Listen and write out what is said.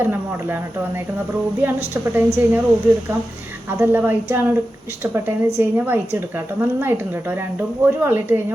വരുന്ന മോഡലാണ് കേട്ടോ വന്നേക്കുന്നത്. അപ്പോൾ റൂബിയാണ് ഇഷ്ടപ്പെട്ടതെന്ന് വെച്ച് കഴിഞ്ഞാൽ റൂബി എടുക്കാം, അതല്ല വൈറ്റാണ് ഇഷ്ടപ്പെട്ടതെന്ന് വെച്ച് കഴിഞ്ഞാൽ വൈറ്റ് എടുക്കാം കേട്ടോ. നന്നായിട്ടുണ്ട് കേട്ടോ. രണ്ടും ഒരു വള്ളിട്ട് കഴിഞ്ഞാൽ.